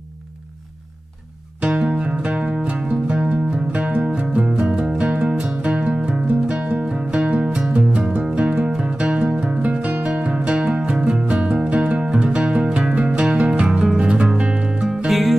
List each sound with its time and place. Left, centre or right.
1.7 s music: centre
5.3 s music: centre
5.6 s music: right
7.4 s music: centre
15.0 s music: centre